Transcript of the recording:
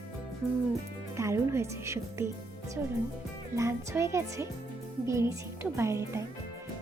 দারুণ হয়েছে সত্যি। চলুন, লাঞ্চ হয়ে গেছে, বেরিয়েছি একটু বাইরেটায়।